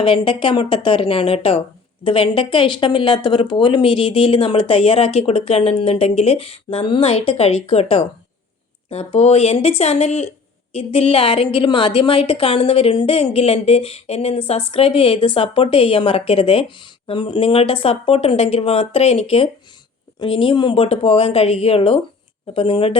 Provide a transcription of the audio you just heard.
വെണ്ടയ്ക്ക മുട്ടത്തോരനാണ് കേട്ടോ. ഇത് വെണ്ടയ്ക്ക ഇഷ്ടമില്ലാത്തവർ പോലും ഈ രീതിയിൽ നമ്മൾ തയ്യാറാക്കി കൊടുക്കുകയാണെന്നുണ്ടെങ്കിൽ നന്നായിട്ട് കഴിക്കും കേട്ടോ. അപ്പോൾ എന്റെ ചാനൽ ഇതിൽ ആരെങ്കിലും ആദ്യമായിട്ട് കാണുന്നവരുണ്ട് എങ്കിൽ എന്നെ ഒന്ന് സബ്സ്ക്രൈബ് ചെയ്ത് സപ്പോർട്ട് ചെയ്യാൻ മറക്കരുതേ. നിങ്ങളുടെ സപ്പോർട്ട് ഉണ്ടെങ്കിൽ മാത്രമേ എനിക്ക് ഇനിയും മുമ്പോട്ട് പോകാൻ കഴിയുകയുള്ളൂ. അപ്പോൾ നിങ്ങളുടെ